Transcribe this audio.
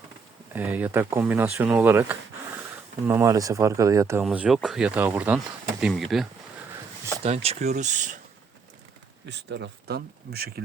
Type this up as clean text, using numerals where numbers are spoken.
Yatak kombinasyonu olarak bunda maalesef arkada yatağımız yok. Yatağı buradan dediğim gibi üstten çıkıyoruz. Üst taraftan bu şekilde.